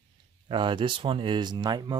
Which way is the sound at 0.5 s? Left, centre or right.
Right.